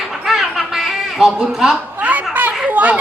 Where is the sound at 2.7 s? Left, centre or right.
Right.